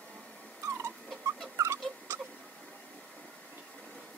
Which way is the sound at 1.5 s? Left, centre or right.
Right.